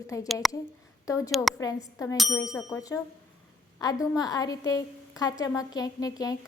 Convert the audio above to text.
થઈ જાય છે. તો જો ફ્રેન્ડ્સ, તમે જોઈ શકો છો, આદુમાં આ રીતે ખાંચામાં ક્યાંક ને ક્યાંક.